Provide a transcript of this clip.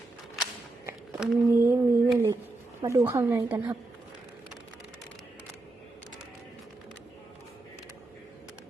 ตรงนี้มีแม่เหล็กมาดูข้างในกันครับ